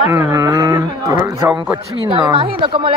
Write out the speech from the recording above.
Son cochinos. Me imagino cómo le